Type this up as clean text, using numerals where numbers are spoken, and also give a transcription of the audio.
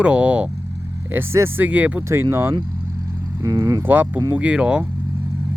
SS기에 붙어 있는 고압 분무기로.